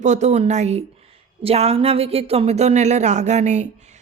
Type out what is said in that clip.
పోతూ ఉన్నాయి. జాహ్నవికి 9వ నెల రాగానే.